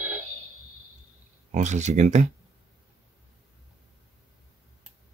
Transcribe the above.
Vamos al siguiente.